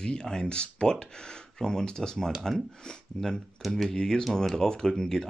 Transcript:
Wie ein Spot. Schauen wir uns das mal an. Und dann können wir hier jedes Mal, wenn wir draufdrücken, geht